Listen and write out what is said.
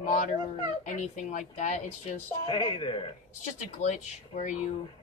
Mod or anything like that. It's just Hey there. It's just a glitch where you